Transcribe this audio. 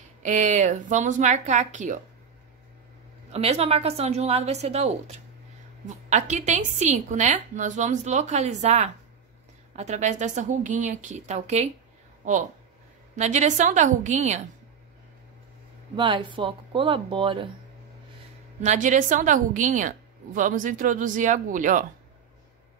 Vamos marcar aqui, ó. A mesma marcação de um lado vai ser da outra. Aqui tem 5, né? Nós vamos localizar através dessa ruguinha aqui, tá ok? Ó, na direção da ruguinha, vai, foco, colabora. Na direção da ruguinha, vamos introduzir a agulha, ó.